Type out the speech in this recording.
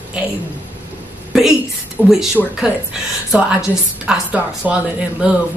A beast with shortcuts. So I start falling in love.